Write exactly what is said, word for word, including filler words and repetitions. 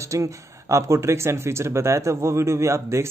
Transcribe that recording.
आपको tricks and feature बताया था, वो वीडियो भी आप देख।